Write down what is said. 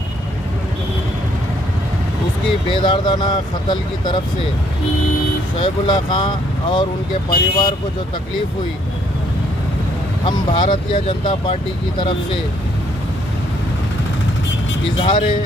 उसकी बेदर्दाना कत्ल की तरफ से शोएबुल्लाह खां और उनके परिवार को जो तकलीफ़ हुई, हम भारतीय जनता पार्टी की तरफ से इजहार।